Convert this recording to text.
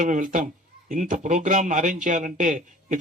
వెళ్తాం. ఇంత programme arrange చేయాలంటే.